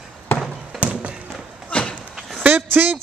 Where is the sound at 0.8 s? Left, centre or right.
Right.